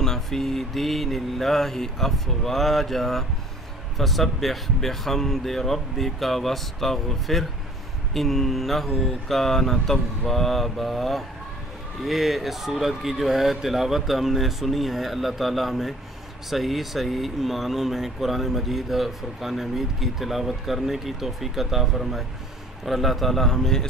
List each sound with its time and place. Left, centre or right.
0.0 s a man's voice: centre